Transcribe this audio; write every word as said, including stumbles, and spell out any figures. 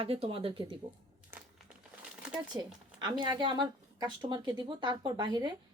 আগে তোমাদেরকে দিব, ঠিক আছে? আমি আগে আমার কাস্টমারকে দিব, তারপর বাহিরে।